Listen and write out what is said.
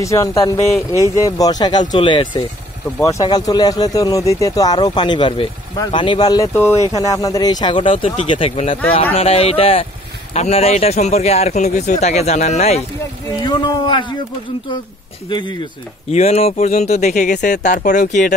সন্তান এই যে বর্ষাকাল চলে আসছে, তো বর্ষাকাল চলে আসলে তো নদীতে তো আরো পানি বাড়বে, পানি বাড়লে তো এখানে আপনাদের এই সাঁকোটাও তো টিকে থাকবে না। তো আপনারা এটা সম্পর্কে আর কোনো কিছু তাকে জানান নাই? ইউএনও আসিয়ে পর্যন্ত দেখে গেছে, ইউএনও পর্যন্ত দেখে গেছে, তারপরেও কি এটা